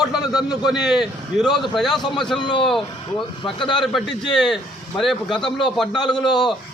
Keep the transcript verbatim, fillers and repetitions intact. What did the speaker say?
ఓట్లను తన్నుకొని ఈరోజు ప్రజా సమస్యలను పక్కదారి పట్టించి మరి గతంలో పద్నాలుగులో.